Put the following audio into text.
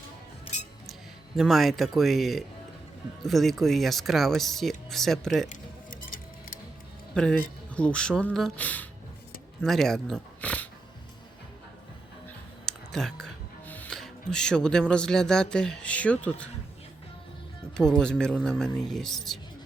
Немає такої великої яскравості, все приглушено, нарядно. Так, ну що, будемо розглядати, що тут по розміру на мене є.